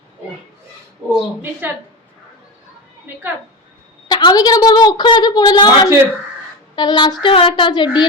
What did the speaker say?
ও। মেচাদ, মেকাদ। তা আমি কেন বলবো? অক্ষর আছে, পড়ে নাও। মাছের। তার লাস্টে আর একটা আছে, ডি।